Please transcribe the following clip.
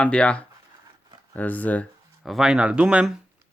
Holandia z Wijnaldumem.